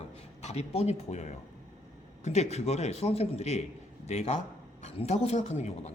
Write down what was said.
답이 뻔히 보여요. 근데 그거를 수험생분들이 내가 안다고 생각하는 경우가 많아요.